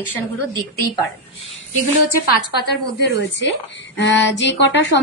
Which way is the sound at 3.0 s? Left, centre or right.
Left.